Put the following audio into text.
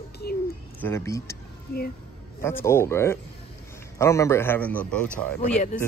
Cute. Is it a beat? Yeah. That's old, right? I don't remember it having the bow tie. Well, yeah, this